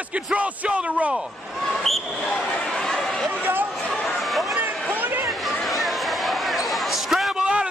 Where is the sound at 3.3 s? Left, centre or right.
Right.